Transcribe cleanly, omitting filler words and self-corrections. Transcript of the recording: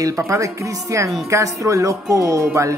El papá de Cristian Castro, el Loco Valdés.